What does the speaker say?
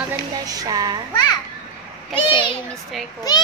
Maganda siya. Kasi yung mister ko.